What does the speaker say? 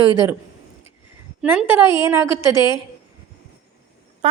ನಂತರ ಏನಾಗುತ್ತದೆ?